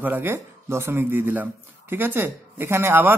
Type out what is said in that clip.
ঘর আগে দশমিক দিয়ে দিলাম, ঠিক আছে। এখানে আবার।